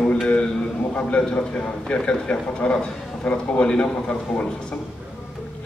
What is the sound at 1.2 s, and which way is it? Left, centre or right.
A man's voice, centre.